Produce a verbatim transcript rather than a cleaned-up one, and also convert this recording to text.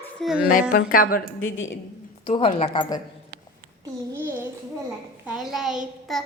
नाही, पण का बरं दीदी, तू हल्ला का बरं? टीव्ही आहे, तिथे लटकायला इथं.